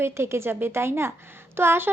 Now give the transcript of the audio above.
থেকে যাবে, তাই না? তো আশা।